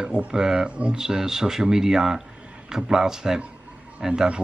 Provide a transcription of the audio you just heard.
Op onze social media geplaatst heb. En daarvoor.